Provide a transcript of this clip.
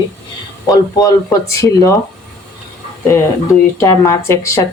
অল্প অল্প ছিল, দুইটা মাছ একসাথে।